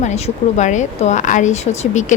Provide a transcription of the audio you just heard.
মানে শুক্রবারে। তো আরিশ হচ্ছে বিকেল।